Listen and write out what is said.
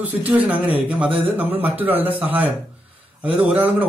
Situation അങ്ങനെയായിരിക്കും. അതായത് നമ്മൾ മറ്റൊരാളുടെ സഹായം, അതായത് ഒരാളും കൂടെ.